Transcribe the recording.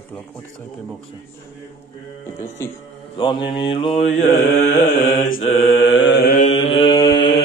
Clopot sau pe boxă? E pe stick. Doamne miluiește!